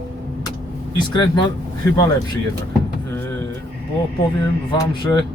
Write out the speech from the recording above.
I skręt ma chyba lepszy jednak. Bo powiem wam, że